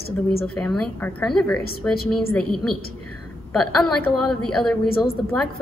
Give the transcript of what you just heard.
Of the weasel family are carnivorous, which means they eat meat. But unlike a lot of the other weasels, the blackfoot